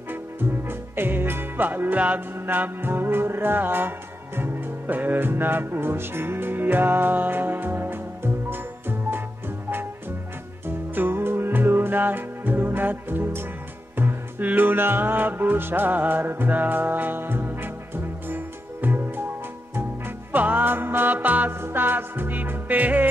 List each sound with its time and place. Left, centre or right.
0.1 s music: right
11.0 s music: right
20.3 s music: right